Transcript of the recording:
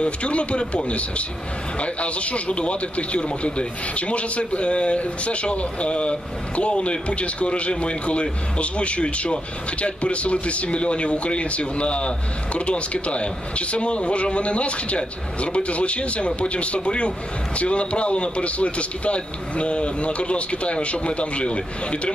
В тюрми переповняться всі. А за що ж годувати в тих тюрмах людей? Чи може це, що клоуни путінського режиму інколи озвучують, що хочуть переселити 7 мільйонів українців на кордон з Китаєм? Чи це може вони нас хочуть зробити злочинцями, потім з таборів ціленаправленно переселити з Китаю на кордон з Китаєм, щоб ми там жили? І тримати